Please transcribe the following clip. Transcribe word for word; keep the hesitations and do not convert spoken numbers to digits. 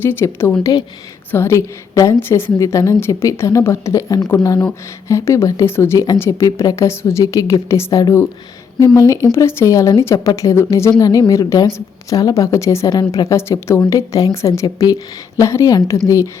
చెప్తూ ఉంటే, sorry, dance చేసింది తనని చెప్పి తన బర్త్డే అనుకున్నాను, హ్యాపీ బర్త్డే సూజీ అని చెప్పి ప్రకాష్ సూజీకి గిఫ్ట్ ఇస్తాడు. మిమ్మల్ని ఇంప్రెస్ చేయాలని చెప్పట్లేదు, నిజంగానే మీరు డ్యాన్స్ చాలా బాగా చేశారని ప్రకాష్ చెప్తూ ఉంటే thanks అని చెప్పి లహరి అంటుంది.